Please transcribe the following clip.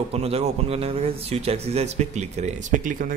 Open हो जाएगा। Open करने के बाद स्विच एक्सिस है, इस पर क्लिक करें। इस पर क्लिक करने।